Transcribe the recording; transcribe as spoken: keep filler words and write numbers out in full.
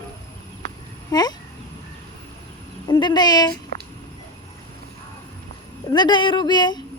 ഏ, എന്തുണ്ടായേ? എന്തുണ്ടായി റൂബിയെ?